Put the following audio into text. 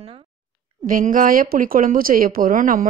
வெங்காய புளிக்குழம்பு செய்ய போகிறோம். நம்ம.